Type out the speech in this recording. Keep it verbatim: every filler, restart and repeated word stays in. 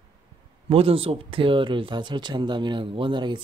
모든 소프트웨어를 다 설치한다면 원활하게.